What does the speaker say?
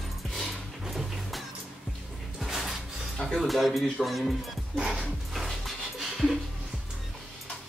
I feel the diabetes growing in me.